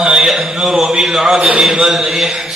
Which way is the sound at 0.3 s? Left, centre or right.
Centre.